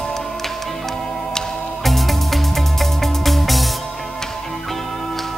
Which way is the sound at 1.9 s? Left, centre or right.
Centre.